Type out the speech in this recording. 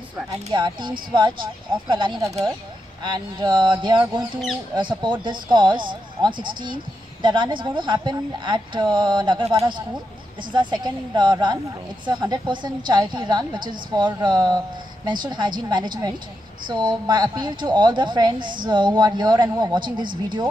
And yeah, Team Swachh of Kalyani Nagar, and they are going to support this cause on 16th. The run is going to happen at Nagarwala School. This is our second run. It's a 100% charity run, which is for menstrual hygiene management. So my appeal to all the friends who are here and who are watching this video.